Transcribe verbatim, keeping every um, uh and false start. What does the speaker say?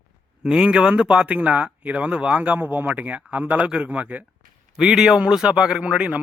நீங்கள் வந்து பார்த்தீங்கன்னா இதை வந்து வாங்காமல் போக மாட்டீங்க, அந்த அளவுக்கு இருக்குமாக்கு. வீடியோ முழுசாக பார்க்குறதுக்கு முன்னாடி நம்ம.